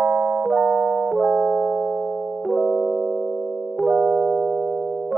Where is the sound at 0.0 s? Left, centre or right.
Right; by 3.0 s centre.